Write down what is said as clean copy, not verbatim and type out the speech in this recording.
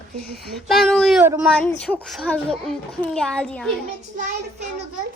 Ben uyuyorum anne. Çok fazla uykum geldi yani. Hizmetçilerle senin odanı.